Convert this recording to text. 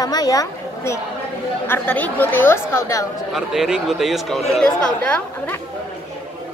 Sama yang nih, arteri gluteus caudal. Arteri gluteus caudal. Gluteus caudal, apa nak?